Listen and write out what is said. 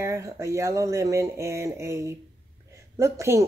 A yellow lemon and a look pink.